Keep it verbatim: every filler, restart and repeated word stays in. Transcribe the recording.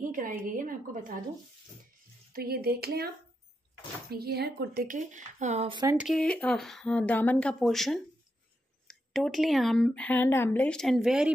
कराई गई है, मैं आपको बता दूं। तो ये देख लें आप, ये है कुर्ते के फ्रंट के दामन का portion, totally hand embellished and very।